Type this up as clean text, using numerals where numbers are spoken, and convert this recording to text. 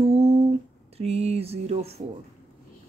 2304.